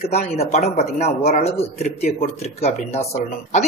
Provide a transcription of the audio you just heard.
தான் இந்த படம் பார்த்தீங்கன்னா ஓரளவு திருப்தியை கொடுத்துருக்கு அப்படின்னு தான் சொல்லணும். அதே